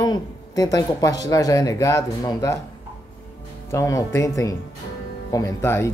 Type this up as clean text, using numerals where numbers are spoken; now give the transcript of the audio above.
Tentar em compartilhar já é negado, não dá. Então não tentem comentar aí.